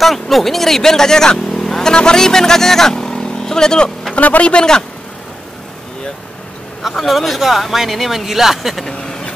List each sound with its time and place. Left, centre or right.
0.0 s speech: centre
4.1 s speech: left
7.1 s speech: centre
8.8 s speech: centre